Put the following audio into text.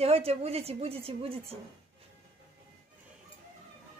হয়েছে, বুঝেছি বুঝেছি বুঝেছি।